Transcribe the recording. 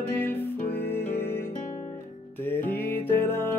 Bil fui, te.